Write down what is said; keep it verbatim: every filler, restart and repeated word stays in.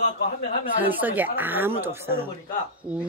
산속에 아무도 없어요.